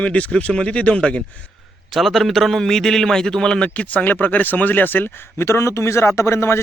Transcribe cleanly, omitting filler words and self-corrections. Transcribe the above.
मी डिस्क्रिप्शनमध्ये ते देऊन टाकेन. चला तर मित्रांनो, मी दिलेली माहिती तुम्हाला नक्कीच चांगल्या प्रकारे समजली असेल. मित्रांनो, तुम्ही जर आतापर्यंत माझ्या